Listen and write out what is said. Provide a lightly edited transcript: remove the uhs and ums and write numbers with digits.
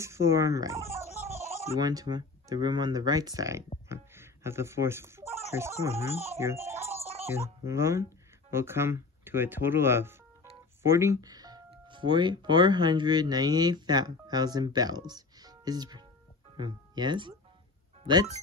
Floor on right. You want to the room on the right side of the first floor, huh? Your loan will come to a total of 498,000 bells. This is, yes? Let's